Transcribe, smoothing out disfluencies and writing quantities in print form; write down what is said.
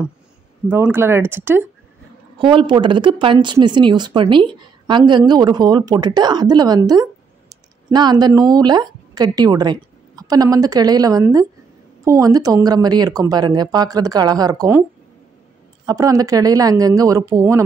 Brown colour அடிச்சுட்டு whole போடுறதுக்கு punch machine use பண்ணி அங்கங்கே ஒரு ஹோல் போட்டுட்டு அதில் வந்து நான் அந்த நூலை கட்டி விடுறேன். அப்போ நம்ம அந்த கிளையில் வந்து பூ வந்து தொங்குற மாதிரியே இருக்கும் பாருங்கள், பார்க்குறதுக்கு அழகாக இருக்கும். அப்புறம் அந்த கிளையில் அங்கங்கே ஒரு பூவும் நம்ம.